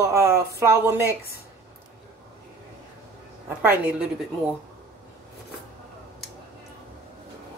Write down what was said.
Flour mix. I probably need a little bit more.